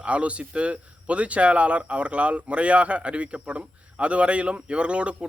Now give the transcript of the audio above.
ஆலோசித்து பொதுச் செயலாளர் அவர்களால் முறையாக அறிவிக்கப்படும். அதுவரையிலும் இவர்களோடு.